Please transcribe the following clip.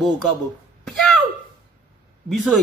Boka bo piau biso.